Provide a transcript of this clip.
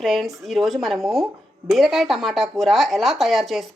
Friends, ఈరోజు మనము బీరకాయ టమాటా కూర ఎలా తయారు.